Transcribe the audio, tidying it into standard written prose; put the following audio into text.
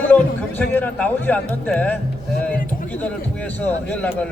언론 검색에는 나오지 않는데 동기들을 통해서 연락을.